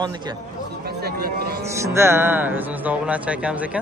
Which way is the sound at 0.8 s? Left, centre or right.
Right.